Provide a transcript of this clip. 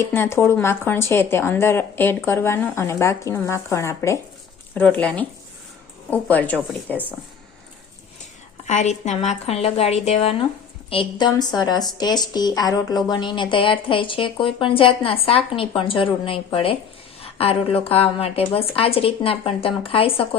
રીતના થોડું માખણ છે તે અંદર એડ કરવાનું અને બાકીનું માખણ આપણે રોટલાની ઉપર ચોપડી દેશું. આ રીતના માખણ લગાડી દેવાનું. એકદમ સરસ ટેસ્ટી આ રોટલો બનીને તૈયાર થાય છે. કોઈ પણ જાતના શાકની પણ જરૂર નહીં પડે આ રોટલો ખાવા માટે. બસ આ જ રીતના પણ તમે ખાઈ શકો.